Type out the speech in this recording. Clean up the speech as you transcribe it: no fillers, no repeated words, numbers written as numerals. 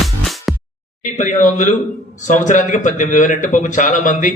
1500 సంవత్సరానికి 18,000 అంటే పాపం చాలా మంది.